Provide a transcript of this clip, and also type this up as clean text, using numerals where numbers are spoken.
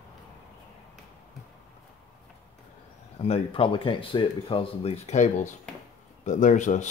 I know you probably can't see it because of these cables, but there's a